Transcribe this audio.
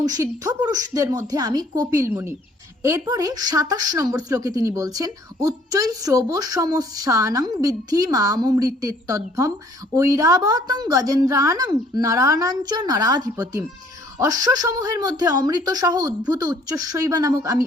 সিদ্ধ পুরুষদের মধ্যে আমি কপিল মুনি। এরপরে 27 নম্বর শ্লোকে তিনি বলছেন, উচ্চৈ শ্রবসমস্যানং বিদ্ধি মামৃতে তদ্ভম ঐরাবতং গজেন্দ্রানং নরানাঞ্চ নরাধিপতিম। অশ্বসমূহের মধ্যে অমৃত সহ উদ্ভূত উচ্চশৈবা নামক আমি